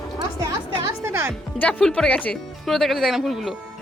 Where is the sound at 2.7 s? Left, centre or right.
Centre.